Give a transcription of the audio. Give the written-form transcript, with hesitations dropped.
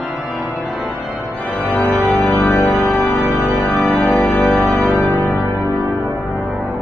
(no speech)